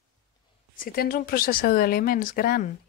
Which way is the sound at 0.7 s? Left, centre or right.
Left.